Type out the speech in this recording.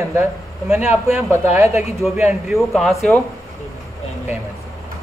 अंदर, तो मैंने आपको यहाँ बताया था कि जो भी एंट्री हो कहाँ से हो, पेमेंट से।